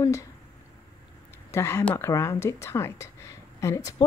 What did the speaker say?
The hammock around it tight, and its